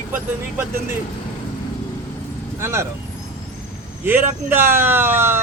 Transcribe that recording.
నీకు 18 అన్నారు. ఏ రకంగా?